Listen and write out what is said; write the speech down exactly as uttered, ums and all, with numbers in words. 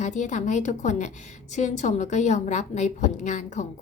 ที่จะทำให้ทุกคนเนี่ยชื่นชมแล้วก็ยอมรับในผลงานของ